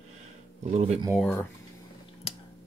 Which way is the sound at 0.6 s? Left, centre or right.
Right.